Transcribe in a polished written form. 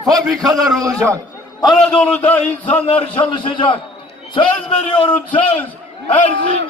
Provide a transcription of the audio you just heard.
Fabrikalar olacak. Anadolu'da insanlar çalışacak. Söz veriyorum, söz. Erzincan.